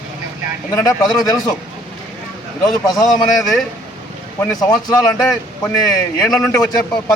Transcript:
ఎందుకంటే ప్రజలకు తెలుసు, ఈరోజు ప్రసాదం అనేది కొన్ని సంవత్సరాలు అంటే కొన్ని ఏళ్ల నుండి వచ్చే.